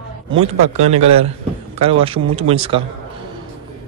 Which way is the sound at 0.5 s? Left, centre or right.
Centre.